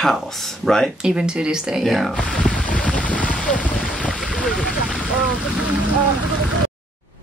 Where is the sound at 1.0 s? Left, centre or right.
Centre.